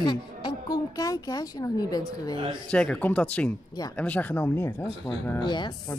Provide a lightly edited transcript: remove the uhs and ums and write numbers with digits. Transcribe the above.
En kom kijken als je nog niet bent geweest. Zeker, komt dat zien. Ja. En we zijn genomineerd, hè, voor Yes.